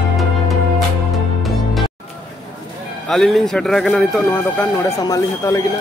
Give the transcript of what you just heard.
ᱟᱹᱞᱤᱧ ᱞᱤᱧ ᱥᱮᱴᱮᱨ ᱟᱠᱟᱱᱟ ᱱᱤᱛᱚᱜ ᱱᱚᱣᱟ ᱫᱚᱠᱟᱱ, ᱱᱚᱰᱮ ᱥᱟᱢᱟᱱ ᱞᱤᱧ ᱦᱟᱛᱟᱣ ᱞᱟᱹᱜᱤᱫ᱾